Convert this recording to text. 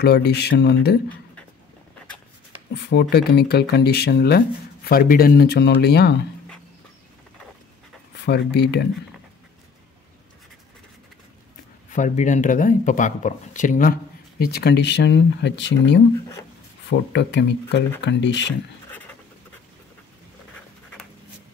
Addition வந்து photochemical கண்டிஷனில் ஃபர்பிடன்னு சொன்னோம் இல்லையா? ஃபர்பிடன்றதை இப்போ பார்க்க போகிறோம். சரிங்களா? Which condition? H nu photochemical condition.